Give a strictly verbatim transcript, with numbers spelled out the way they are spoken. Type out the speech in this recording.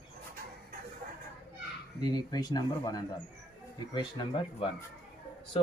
దీని equation number one అని రాదు, equation number one.